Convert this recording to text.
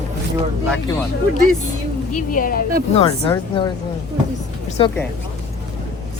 You're lucky one. Put this. Give here. I will. No, it's okay.